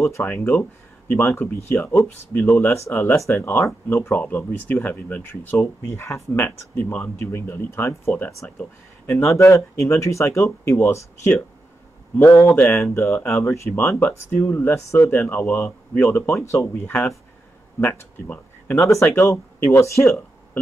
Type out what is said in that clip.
Triangle, demand could be here. Oops, below less than R, no problem. We still have inventory. So we have met demand during the lead time for that cycle. Another inventory cycle, it was here, more than the average demand, but still lesser than our reorder point. So we have met demand. Another cycle, it was here,